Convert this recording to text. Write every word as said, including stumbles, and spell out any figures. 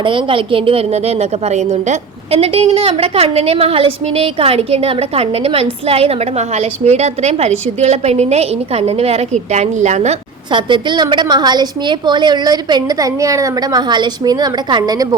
നാടകം കളിക്കേണ്ടി വരുന്നത് എന്നൊക്കെ പറയുന്നുണ്ട്. എന്നിട്ട് ഇങ്ങനെ നമ്മുടെ കണ്ണനെ മഹാലക്ഷ്മിനെ കാണിക്കേണ്ടത്. നമ്മുടെ കണ്ണന് മനസ്സിലായി നമ്മുടെ മഹാലക്ഷ്മിയുടെ അത്രയും പരിശുദ്ധിയുള്ള പെണ്ണിനെ ഇനി കണ്ണന് വേറെ കിട്ടാനില്ലാന്ന്. സത്യത്തിൽ നമ്മുടെ മഹാലക്ഷ്മിയെ പോലെയുള്ള ഒരു പെണ്ണ് തന്നെയാണ് നമ്മുടെ മഹാലക്ഷ്മി എന്ന് നമ്മുടെ കണ്ണന്.